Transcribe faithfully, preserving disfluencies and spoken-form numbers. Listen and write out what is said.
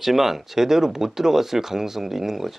지만 제대로 못 들어갔을 가능성도 있는 거죠.